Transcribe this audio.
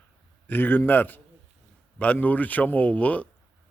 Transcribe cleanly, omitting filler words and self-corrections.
İyi günler. Ben Nuri Çamoğlu.